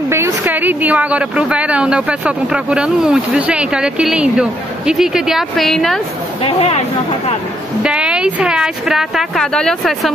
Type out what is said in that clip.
Bem os queridinhos agora pro verão, né? O pessoal tá procurando muito, viu, gente? Olha que lindo. E fica de apenas R$ 10 no atacado. R$ 10 pra atacado. Olha só essa